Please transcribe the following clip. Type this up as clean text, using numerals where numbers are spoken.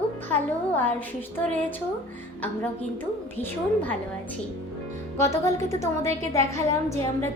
খুব ভালো আর সুস্থ রয়েছো। আমরাও কিন্তু ভীষণ ভালো আছি। গতকালকে তো তোমাদেরকে দেখালাম যে আমরা